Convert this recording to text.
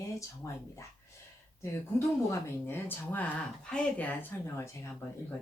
정화입니다. 그 공통보감에 있는 정화화에 대한 설명을 제가 한번 읽어.